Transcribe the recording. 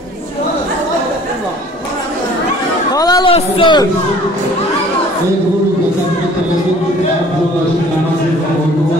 Halal olsun. Elguli გადაწყვეტილებით ამ ბრძოლაში გამარჯვება მოიპოვა.